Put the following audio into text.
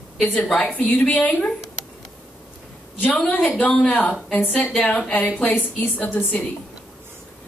Is it right for you to be angry? Jonah had gone out and sat down at a place east of the city.